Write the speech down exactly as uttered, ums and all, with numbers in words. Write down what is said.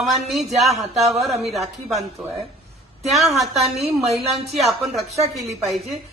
भावांनी ज्या हातावर आम्ही राखी बांधतोय, त्या हातांनी महिलांची आपण रक्षा केली पाहिजे.